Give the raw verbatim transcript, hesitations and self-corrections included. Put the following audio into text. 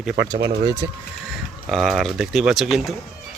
Paper চাপানো রয়েছে। আর দেখতেই পাচ্ছ কিন্তু।